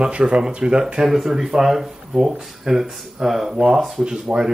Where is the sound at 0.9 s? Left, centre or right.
Centre.